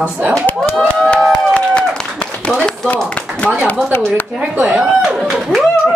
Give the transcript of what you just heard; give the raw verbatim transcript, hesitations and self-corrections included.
않았어요? 변했어. 많이 안 봤다고 이렇게 할 거예요?